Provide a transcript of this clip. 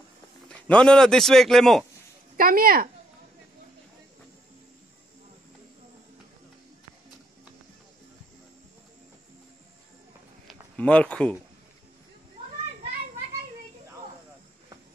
No, no, no, this way, Clemo. Come here. Markhu.